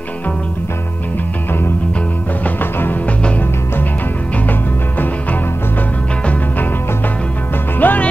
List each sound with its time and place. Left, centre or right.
2.4 s music: left
7.8 s music: left